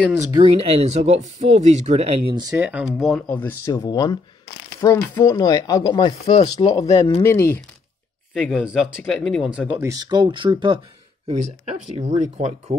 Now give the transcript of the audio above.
Green aliens. So I've got four of these green aliens here and one of the silver one. From Fortnite, I got my first lot of their mini figures, the articulated mini ones. So I've got the Skulltrooper, who is absolutely really quite cool.